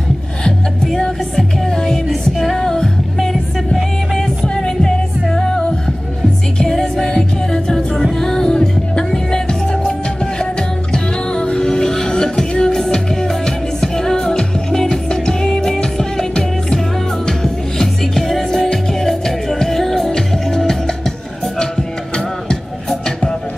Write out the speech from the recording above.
Le pido que se quede ahí enviciado. Me dice, baby, sueno interesado. Si quieres ven y quédate otro round. A mí me gusta cuando baja downtown. Le pido que se quede ahí enviciado. Me dice, baby, sueno interesado. Si quieres ven y quédate otro round.